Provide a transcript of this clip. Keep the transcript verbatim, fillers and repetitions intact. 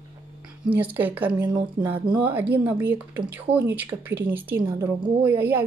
Несколько минут на одно, один объект, потом тихонечко перенести на другой. А я